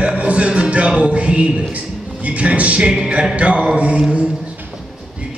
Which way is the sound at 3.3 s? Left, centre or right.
Right.